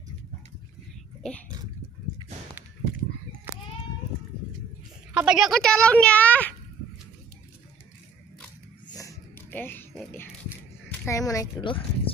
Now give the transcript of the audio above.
Oke. HP-nya aku colong ya. Oke, ini dia. Saya mau naik dulu.